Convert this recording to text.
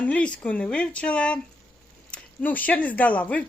Англійську не вивчила. Ну, ще не здала.